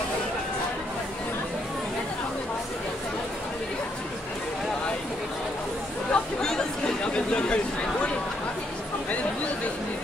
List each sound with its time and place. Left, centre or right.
6.1 s chatter: centre
7.1 s speech: left